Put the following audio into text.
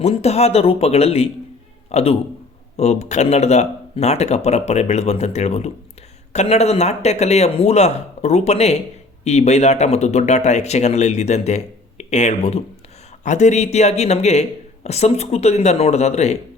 ಮುಂತಾದ ರೂಪಗಳಲ್ಲಿ ಅದು ಕನ್ನಡದ ನಾಟಕ ಪರಂಪರೆ ಬೆಳೆದು ಬಂತಂತ ಹೇಳ್ಬೋದು. ಕನ್ನಡದ ನಾಟ್ಯ ಕಲೆಯ ಮೂಲ ರೂಪವೇ ಈ ಬಯಲಾಟ ಮತ್ತು ದೊಡ್ಡಾಟ ಯಕ್ಷಗಾನದಲ್ಲಿದೆ ಅಂತ ಹೇಳ್ಬೋದು. ಅದೇ ರೀತಿಯಾಗಿ ನಮಗೆ ಸಂಸ್ಕೃತದಿಂದ ನೋಡೋದಾದರೆ.